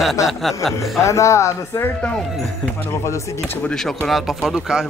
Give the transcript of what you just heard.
É no sertão. Mano, eu vou fazer o seguinte, eu vou deixar o Coronado pra fora do carro.